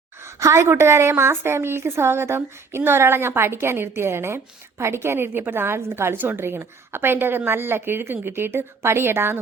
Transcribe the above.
Hi കൂട്ടുകാരെ, mass ഫാമിലിയിലേക്ക് സ്വാഗതം. ഇന്നൊരാളെ ഞാൻ പഠിക്കാനിരുത്തിയതാണേ. പഠിക്കാനിരുത്തിയപ്പോൾ ആളിന്ന് കളിച്ചുകൊണ്ടിരിക്കണം. അപ്പോൾ എന്റെ നല്ല കിഴുക്കും കിട്ടിയിട്ട് പടിയെടാന്ന്.